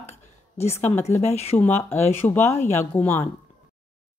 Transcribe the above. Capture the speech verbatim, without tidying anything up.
जिसका मतलब है शुमा शुबा या गुमान।